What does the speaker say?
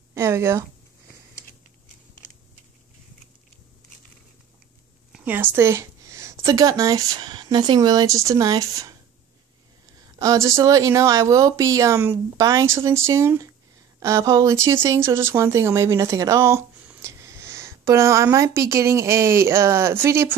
There we go. Yeah, it's the gut knife. Nothing really, just a knife. Just to let you know, I will be buying something soon. Probably two things, or just one thing, or maybe nothing at all. But I might be getting a 3D